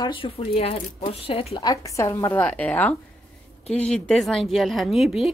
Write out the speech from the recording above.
شوفوا لي هاد ال pochette الأكثر من رائعة، كيجي ال design ديالها نيبي.